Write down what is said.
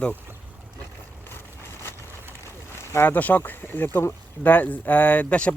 দর্শক, যে দেশে।